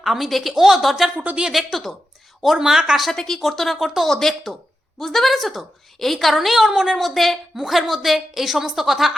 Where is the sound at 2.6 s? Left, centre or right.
Centre.